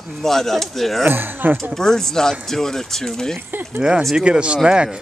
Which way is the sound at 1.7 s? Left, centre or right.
Centre.